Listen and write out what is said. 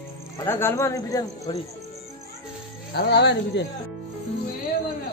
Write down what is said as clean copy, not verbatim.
Ada galma ni bidan, khori. Aro abe ni bidan.